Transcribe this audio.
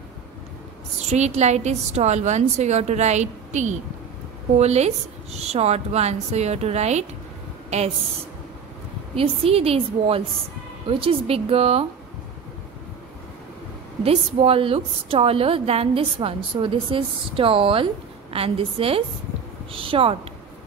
Street light is tall one, so you have to write T. Pole is short one, so you have to write S. You see these walls, which is bigger? This wall looks taller than this one, so this is tall and this is short.